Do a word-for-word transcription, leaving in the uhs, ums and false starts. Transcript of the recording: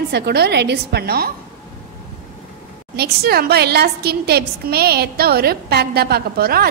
கூட ரெடியூஸ் பண்ணும். நெக்ஸ்ட் நம்ம எல்லா ஸ்கின் டைப்ஸ்க்குமே ஏற்ற ஒரு பேக் தான் பார்க்க போகிறோம்.